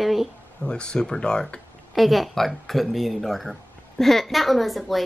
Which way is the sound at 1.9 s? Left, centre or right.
Centre.